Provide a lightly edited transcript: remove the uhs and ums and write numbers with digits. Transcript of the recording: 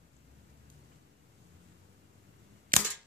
(no speech)